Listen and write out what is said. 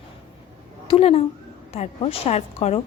তুলে নাও, তারপর সার্ভ করো।